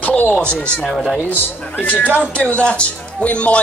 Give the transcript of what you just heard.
Clauses nowadays. If you don't do that, we might.